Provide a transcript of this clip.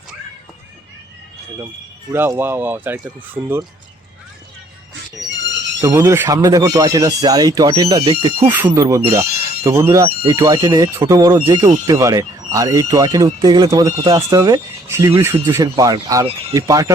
একদম পুরা wow wow, চারিদিকটা খুব সুন্দর। তো বন্ধুরা সামনে দেখো টয় ট্রেন আসছে, আর এই টয় ট্রেনটা দেখতে খুব সুন্দর বন্ধুরা। তো বন্ধুরা এই টয় ট্রেনে ছোট বড় যে কেউ উঠতে পারে। আর এই টয় ট্রেনে উঠতে গেলে তোমাদের কোথায় আসতে হবে? শিলিগুড়ি সূর্য সেন পার্ক। আর এই পার্কটা।